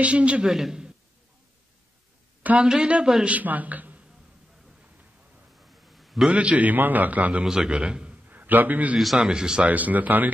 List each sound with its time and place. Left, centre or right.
0.0 s a man's voice: right
0.5 s a man's voice: centre
2.6 s a man's voice: centre
3.3 s a man's voice: right
5.9 s a sound: centre
6.3 s a man's voice: right
7.4 s a man's voice: centre
8.3 s a man's voice: right
9.2 s a man's voice: centre
9.7 s a man's voice: right